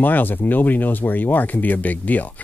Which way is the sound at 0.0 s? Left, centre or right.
Left.